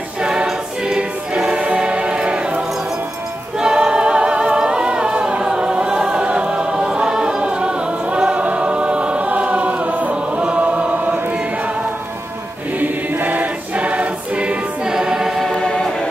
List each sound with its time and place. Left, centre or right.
0.2 s choir: centre
3.5 s a capella: centre
6.3 s choir: centre
10.1 s chant: right
12.7 s choir: right
14.9 s choir: centre
15.5 s music: centre